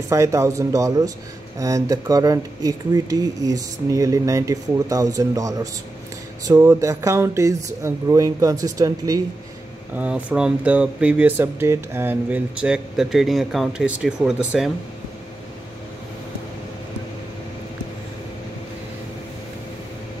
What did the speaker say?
$5,000, and the current equity is nearly $94,000. So the account is growing consistently from the previous update, and we'll check the trading account history for the same.